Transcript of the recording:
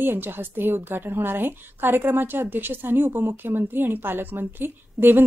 यांच्या हस्ते हे उद्घाटन होणार आहे. कार्यक्रमाच्या अध्यक्षस्थानी उपमुख्यमंत्री आणि पालकमंत्री देवेंद्र.